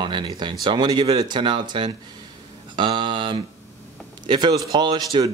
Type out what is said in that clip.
On anything. So I'm going to give it a 10 out of 10. If it was polished, it would